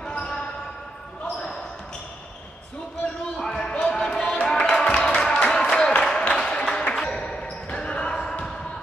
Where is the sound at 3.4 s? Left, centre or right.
Centre.